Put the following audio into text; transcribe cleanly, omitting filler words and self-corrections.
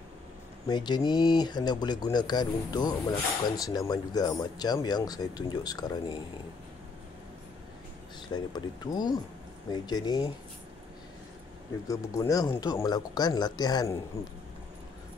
Meja ni anda boleh gunakan untuk melakukan senaman juga macam yang saya tunjuk sekarang ni. Selain daripada itu, meja ni juga berguna untuk melakukan latihan.